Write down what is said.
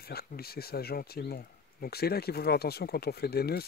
Faire glisser ça gentiment. Donc c'est là qu'il faut faire attention quand on fait des nœuds.